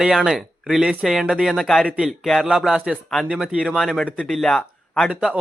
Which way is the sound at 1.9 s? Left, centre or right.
Centre.